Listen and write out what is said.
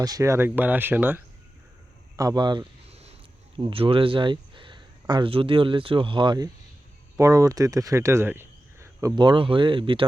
আসে, আরেকবার আসে না, আবার ঝরে যায়। আর যদিও লিচু হয়, পরবর্তীতে ফেটে যায়, বড় হয়ে।